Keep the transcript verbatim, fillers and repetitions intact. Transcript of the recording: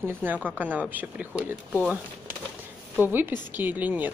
Не знаю, как она вообще приходит, по, по выписке или нет.